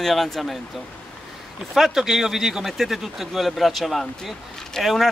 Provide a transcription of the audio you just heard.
Di avanzamento. Il fatto che io vi dico mettete tutte e due le braccia avanti è una